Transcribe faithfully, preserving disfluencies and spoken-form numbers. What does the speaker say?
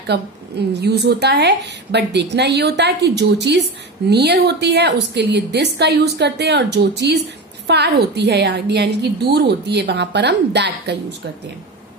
का यूज होता है। बट देखना ये होता है कि जो चीज नियर होती है उसके लिए दिस का यूज करते हैं और जो चीज फार होती है यानी कि दूर होती है वहां पर हम दैट का यूज करते हैं।